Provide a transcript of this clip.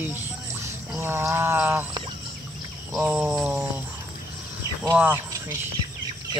Wah. Wow. Wah, fish.